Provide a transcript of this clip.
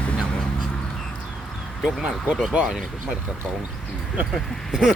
เป็นหยังเนาะ จกมาก็กดโดดบ่อยู่นี่มาจากกระเป๋า